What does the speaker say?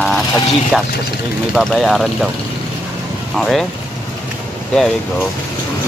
Sa GCash kasi may babayaran daw. Okay? There you go.